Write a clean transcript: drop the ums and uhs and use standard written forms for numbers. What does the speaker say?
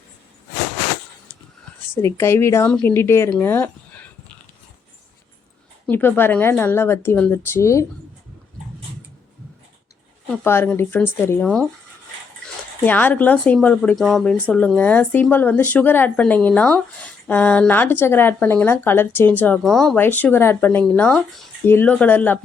சரி, கைவிடாமல் கிண்டிகிட்டே இருங்க. இப்போ பாருங்கள், நல்லா வற்றி வந்துடுச்சு. பாருங்கள், டிஃப்ரென்ஸ் தெரியும். யாருக்கெல்லாம் சீம்பால் பிடிக்கும் அப்படின்னு சொல்லுங்கள். சீம்பால் வந்து சுகர் ஆட் பண்ணிங்கன்னா, நாட்டு சக்கரை ஆட் பண்ணிங்கன்னா கலர் சேஞ்ச் ஆகும். White sugar add பண்ணிங்கன்னா எல்லோ கலரில்.